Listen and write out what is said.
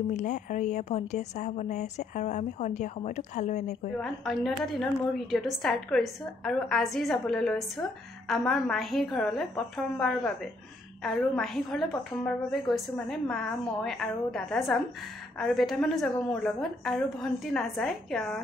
মিলাই। আৰু এয়া ভণ্টিয়ে চাহ বনাই আছে আৰু আমি সন্ধিয়া সময়তো খালোঁ এনেকৈ। অন্য এটা দিনত মোৰ ভিডিঅ'টো ষ্টাৰ্ট কৰিছোঁ আৰু আজি যাবলৈ লৈছোঁ আমাৰ মাহীৰ ঘৰলৈ প্ৰথমবাৰৰ বাবে। আৰু মাহীৰ ঘৰলৈ প্ৰথমবাৰৰ বাবে গৈছোঁ, মানে মা, মই আৰু দাদা যাম আৰু বেটামানো যাব মোৰ লগত আৰু ভণ্টি নাযায়।